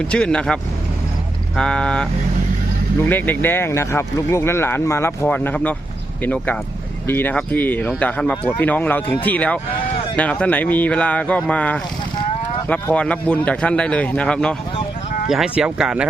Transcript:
ชื่นนะครับ ลูกเล็กเด็กแดงนะครับ ลูกๆหลานๆมารับพรนะครับเนาะเป็นโอกาสดีนะครับ ที่หลวงตาท่านมาโปรดพี่น้องเราถึงที่แล้ว นะครับท่านไหนมีเวลาก็มา รับพรรับบุญจากท่านได้เลยนะครับเนาะ อย่าให้เสียโอกาสนะครับ